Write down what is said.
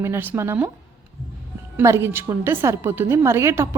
Minutes మనము మరిగించుకుంటే సరిపోతుంది. మరిగేటప్పుడు.